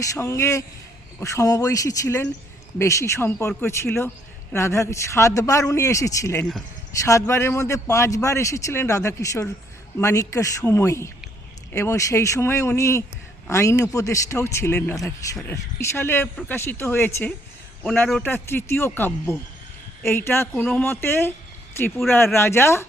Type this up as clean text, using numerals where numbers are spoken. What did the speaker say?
সঙ্গে সমবয়সী ছিলেন, বেশি সম্পর্ক ছিল। রাধা 7বার উনি এসেছিলেন, 7বারের মধ্যে 5বার এসেছিলেন রাধাকিশোর মাণিক্যের সময়, এবং সেই সময় উনি আইন উপদেষ্টাও ছিলেন রাধাকিশোরের। সালে প্রকাশিত হয়েছে ওনার ওটা তৃতীয় কাব্য। এইটা কোনো মতে ত্রিপুরার রাজা।